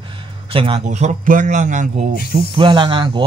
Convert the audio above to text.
Sing nganggo sorban lah, nganggo jubah lah, nganggo.